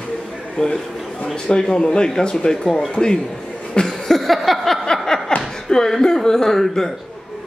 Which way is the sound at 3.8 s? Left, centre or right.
Centre.